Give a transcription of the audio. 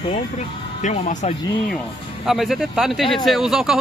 Compra, tem um amassadinho, ó. Ah, mas é detalhe, não tem jeito. Você usar o carro.